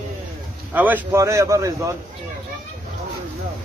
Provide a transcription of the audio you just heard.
ئەوەش پارەیە بەڕێزان.